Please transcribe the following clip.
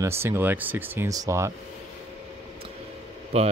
A single X16 slot. But